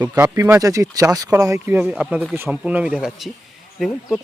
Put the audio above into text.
তো গাপ্পি মাছ আজকে চাষ করা হয় কীভাবে আপনাদেরকে সম্পূর্ণ আমি দেখাচ্ছি। দেখুন,